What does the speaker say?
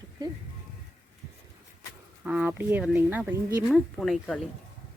இருக்குது. அப்படியே வந்தீங்கன்னா அப்புறம் இங்கேயுமே பூனைக்காளி.